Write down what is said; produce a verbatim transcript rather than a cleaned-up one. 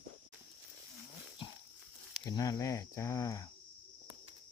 เห็นหน้าแร่จ้า